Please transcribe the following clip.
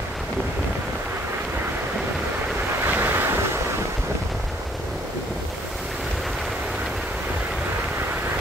(no speech)